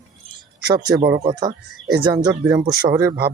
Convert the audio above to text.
সবচেয়ে বড় কথা, এই যানজট বিরামপুর শহরের ভাব।